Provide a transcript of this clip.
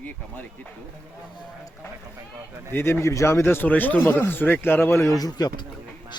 Dediğim gibi camiden sonra hiç durmadık. Sürekli arabayla yolculuk yaptık.